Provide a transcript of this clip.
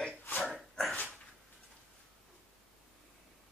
All right.